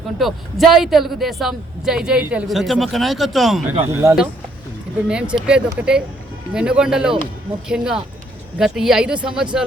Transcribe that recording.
జై తెలుగుదేశం, జై జై తెలుగుదేశం. సత్యమ్మక్క నాయకత్వం. ఇప్పుడు మేము చెప్పేది ఒకటే, వినుకొండలో ముఖ్యంగా గత ఈ 5 సంవత్సరాలు.